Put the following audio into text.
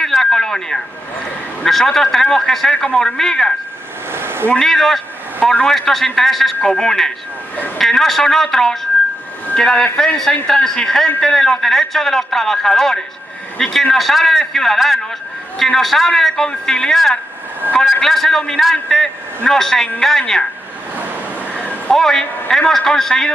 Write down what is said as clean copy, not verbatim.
La colonia. Nosotros tenemos que ser como hormigas, unidos por nuestros intereses comunes, que no son otros que la defensa intransigente de los derechos de los trabajadores. Y quien nos hable de ciudadanos, quien nos hable de conciliar con la clase dominante, nos engaña. Hoy hemos conseguido